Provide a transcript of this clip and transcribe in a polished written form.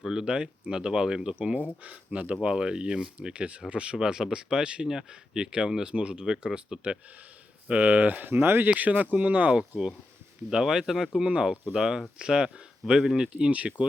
Про людей, надавали їм допомогу, надавали їм якесь грошове забезпечення, яке вони зможуть використати. Навіть якщо на комуналку, давайте на комуналку, да, це вивільнять інші кошти.